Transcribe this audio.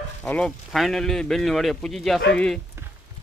હાલો, finally બેનની વાડીએ પૂજી ગયા છે.